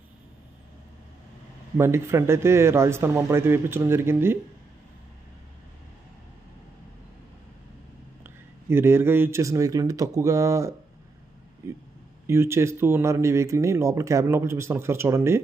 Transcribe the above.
బండికి ఫ్రంట్ అయితే రాజస్థాన్ బంపర్ అయితే వేయించడం జరిగింది. ఇది రేర్గా యూజ్ చేసిన వెహికల్ అండి, తక్కువగా యూజ్ చేస్తూ ఉన్నారండి ఈ వెహికల్ని. లోపల క్యాబిన్ లోపల చూపిస్తాను, ఒకసారి చూడండి.